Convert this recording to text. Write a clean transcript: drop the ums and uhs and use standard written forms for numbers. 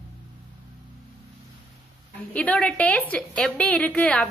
இதோட டேஸ்ட் எப்படி இருக்கு?